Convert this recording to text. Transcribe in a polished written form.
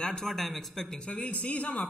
That's what I'm expecting. So we'll see some